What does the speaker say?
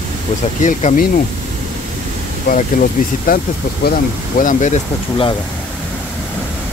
Pues aquí el camino para que los visitantes pues puedan ver esta chulada.